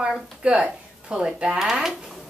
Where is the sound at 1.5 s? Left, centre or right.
Centre.